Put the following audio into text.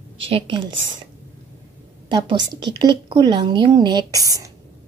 Shekels. Tapos, i-click ko lang yung next.